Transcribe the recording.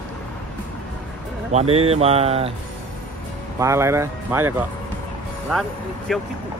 วันนี้มาอะไรนะ มาอย่างก็ ร้านเคียวคิกุ